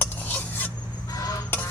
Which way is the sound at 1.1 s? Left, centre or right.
Left.